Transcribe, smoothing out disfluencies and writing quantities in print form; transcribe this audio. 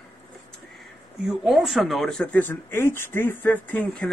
You also notice that there's an HD15 connector.